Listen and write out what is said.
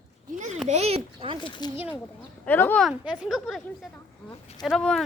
니네들 내일 나한테 뒤지는 거다. 여러분, 내가 생각보다 힘세다. 여러분.